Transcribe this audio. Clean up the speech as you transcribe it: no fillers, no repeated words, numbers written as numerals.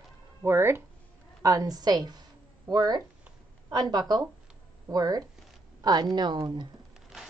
Word, unsafe. Word, unbuckle. Word, unknown.